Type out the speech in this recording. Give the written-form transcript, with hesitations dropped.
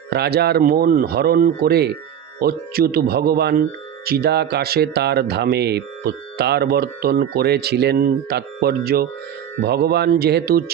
রাজার মন হরণ করে অচ্যুত ভগবান চিদাকাশে তার ধামে প্রত্যাবর্তন করেছিলেন। তাৎপর্য, ভগবান যেহেতু।